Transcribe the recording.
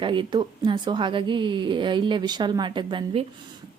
ಆಗಿತ್ತು. ಸೊ ಹಾಗಾಗಿ ಇಲ್ಲೇ ವಿಶಾಲ್ ಮಾರ್ಟಿಗೆ ಬಂದ್ವಿ.